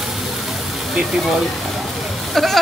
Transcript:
Pipi boy.